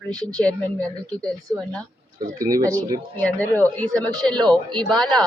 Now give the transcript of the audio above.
Corporation chairman మీ అందరికీ తెలుసు అన్న. మరి మీ అందరూ ఈ సమక్షంలో ఇవాళ.